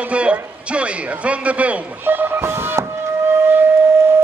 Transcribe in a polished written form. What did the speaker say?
Door Joy van de Boom.